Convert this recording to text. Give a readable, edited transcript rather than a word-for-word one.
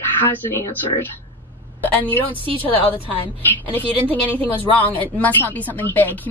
Hasn't answered. And you don't see each other all the time. And if you didn't think anything was wrong, it must not be something big.